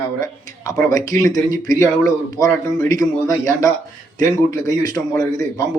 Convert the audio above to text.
அவரை. அப்புறம் வக்கீல்னு தெரிஞ்சு பெரிய அளவில் ஒரு போராட்டம் வெடிக்கும் போது தான் ஏன்டா தேன்கூட்டில் கை வச்சிட்டோம் போல இருக்குது, பாம்பு.